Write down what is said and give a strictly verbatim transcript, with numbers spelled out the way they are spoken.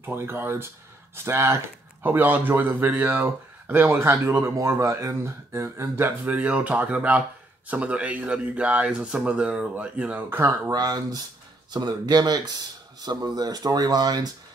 twenty cards stack. Hope you all enjoy the video. I think I'm gonna kinda do a little bit more of a in, in, in-depth video talking about some of their A E W guys and some of their, like, you know, current runs, some of their gimmicks, some of their storylines.